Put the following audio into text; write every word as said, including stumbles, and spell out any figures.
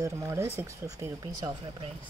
ஒரு model six fifty rupees offer price.